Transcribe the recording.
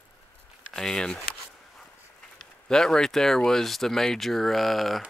And that right there was the major